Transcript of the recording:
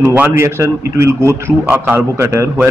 In one reaction it will go through a carbocation, where